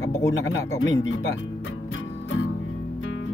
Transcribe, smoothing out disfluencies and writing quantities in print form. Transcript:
Nakabakuna ka na, kami hindi pa.